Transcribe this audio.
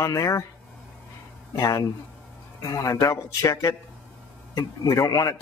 On there, and I want to double check it. We don't want it.